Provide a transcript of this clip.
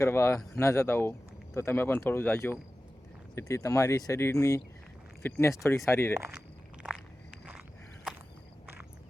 કરવા ના જતા હો તો તમે પણ થોડું જાજો, જેથી તમારી શરીરની ફિટનેસ થોડીક સારી રહે.